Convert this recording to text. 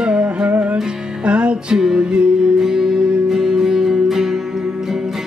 Heart out to you.